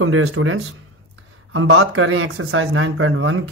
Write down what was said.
Dear students, हम बात कर रहे हैं एक्सरसाइज 9.1।